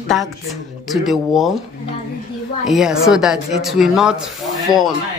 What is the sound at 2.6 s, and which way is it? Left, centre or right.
Speech, centre.